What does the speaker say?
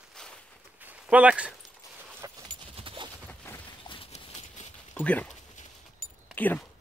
Come on, Lex. Go get him. Get him.